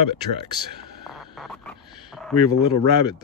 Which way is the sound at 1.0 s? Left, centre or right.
Centre.